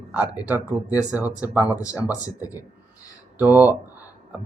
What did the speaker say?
আর এটার প্রুফ দিয়েছে হচ্ছে বাংলাদেশ এম্বাসি থেকে। তো।